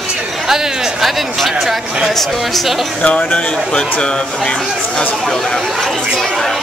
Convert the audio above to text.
I didn't keep track of my score, so. No, I know, but I mean, how's it feel to have a performance like that?